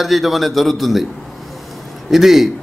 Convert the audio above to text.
చేయటం అనేది జరుగుతుంది. ఇది.